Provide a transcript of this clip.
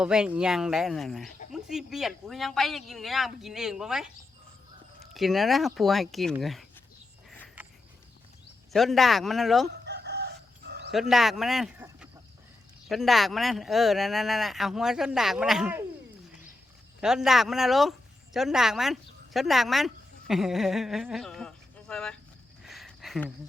บ่แม่นอิหยังได้นั่นน่ะ มึงสิเบียดกูยังไป อยากกินก็ย่างไปกินเองบ่ไหม กินแล้วนะ ผัวให้กินก่อน ชนดากมันนะลง ชนดากมันนั่น ชนดากมันนั่น เออ นั่นๆๆ เอาหัวชนดากมันนั่น ชนดากมันนะลง ชนดากมัน ชนดากมัน เออ มึงค่อยมา